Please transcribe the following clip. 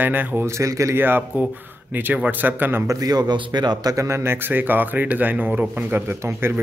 है। होलसेल के लिए आपको नीचे व्हाट्सएप का नंबर दिया होगा, उस पर रब्ता करना है। नेक्स्ट एक आखिरी डिज़ाइन और ओपन कर देता हूँ, फिर।